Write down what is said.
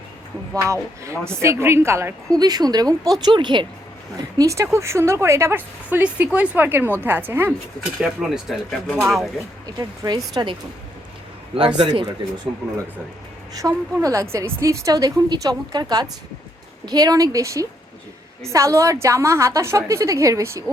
Wow, sea green colour, খুবই সুন্দর এবং প্রচুর ঘের। নিচটা খুব সুন্দর করে, এটা আবার ফুলি সিকোয়েন্স ওয়ার্কের মধ্যে আছে। হ্যাঁ, এটা পেপলন স্টাইল, পেপলন বলে এটাকে। এটা ড্রেসটা দেখুন, অস্থির। লাক্সারি প্রোডাক্ট এগুলো, সম্পূর্ণ লাক্সারি। সম্পূর্ণ লাক্সারি। স্লিভসটাও দেখুন কি চমৎকার কাজ, ঘের অনেক বেশি। সালোয়ার, জামা, হাতা সবকিছুতে ঘের বেশি।